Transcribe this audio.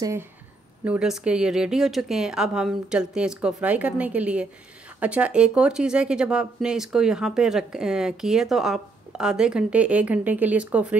Noodles के ये ready हो चुके हैं। अब हम चलते हैं इसको फ्राई करने के लिए। अच्छा, एक और चीज़ है कि जब आपने इसको यहाँ पे रख किए तो आप आधे घंटे 1 घंटे के लिए इसको फ्रिज।